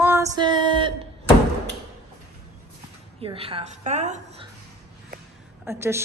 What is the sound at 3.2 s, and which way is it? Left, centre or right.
A woman's voice, centre.